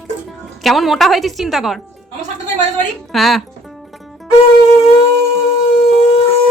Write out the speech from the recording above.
কেমন মোটা হয়েছিস চিন্তা কর। আমার সাথে তাই বাজাতে পারি। হ্যাঁ।